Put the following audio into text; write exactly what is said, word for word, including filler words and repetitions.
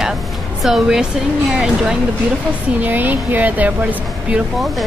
So we're sitting here enjoying the beautiful scenery here at the airport. It's beautiful. There's